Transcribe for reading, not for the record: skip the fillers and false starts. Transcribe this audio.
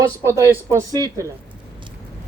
Господа і Спасителя.